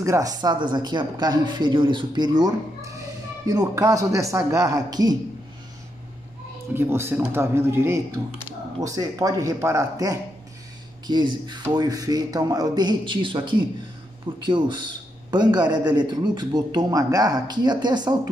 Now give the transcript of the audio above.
Desgraçadas aqui, a garra inferior e superior. E no caso dessa garra aqui, que você não está vendo direito, você pode reparar até que foi feita uma... Eu derreti isso aqui porque os pangaré da Electrolux botou uma garra aqui até essa altura.